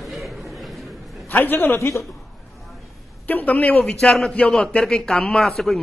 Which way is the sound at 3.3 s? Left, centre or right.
Left.